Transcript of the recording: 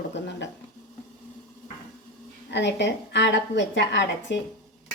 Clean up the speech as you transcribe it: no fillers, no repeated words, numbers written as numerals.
കൊടുക്കുന്നുണ്ട്. എന്നിട്ട് അടപ്പ് വെച്ച് അടച്ച്.